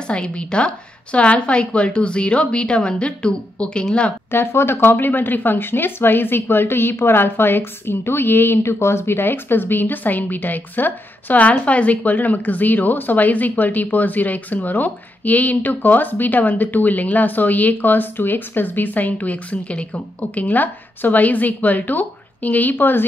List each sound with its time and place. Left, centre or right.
0.1 s a woman's voice: centre
4.3 s speech: left